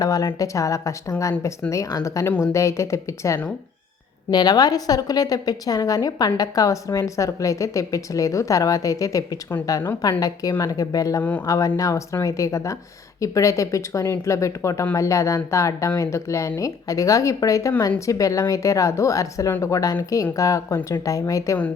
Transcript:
నడవాలంటే చాలా కష్టంగా అనిపిస్తుంది. అందుకని ముందే అయితే తెప్పించాను. నెలవారీ సరుకులే తెప్పించాను కానీ పండగకి అవసరమైన సరుకులు అయితే తెప్పించలేదు. తర్వాత అయితే తెప్పించుకుంటాను. పండక్కి మనకి బెల్లము అవన్నీ అవసరమైతే కదా, ఇప్పుడే తెప్పించుకొని ఇంట్లో పెట్టుకోవటం మళ్ళీ అదంతా అడ్డం ఎందుకులే అని. అదిగాక ఇప్పుడైతే మంచి బెల్లం అయితే రాదు, అరిసెలు వండుకోవడానికి ఇంకా కొంచెం టైం అయితే ఉంది.